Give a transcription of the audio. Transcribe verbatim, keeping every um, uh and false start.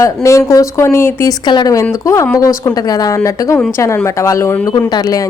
నేను కోసుకొని తీసుకెళ్ళడం ఎందుకు, అమ్మ కోసుకుంటుంది కదా అన్నట్టుగా ఉంచాను అనమాట, వాళ్ళు వండుకుంటారులే.